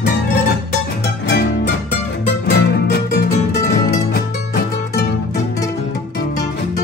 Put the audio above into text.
(no speech)